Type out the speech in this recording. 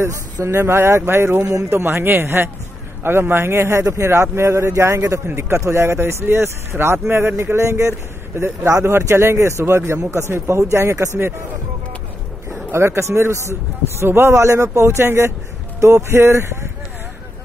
सुनने में आया कि भाई रूम वूम तो महंगे हैं, अगर महंगे हैं तो फिर रात में अगर जाएंगे तो फिर दिक्कत हो जाएगा। तो इसलिए रात में अगर निकलेंगे तो रात भर चलेंगे, सुबह जम्मू कश्मीर पहुंच जाएंगे। कश्मीर अगर कश्मीर सुबह वाले में पहुंचेंगे तो फिर।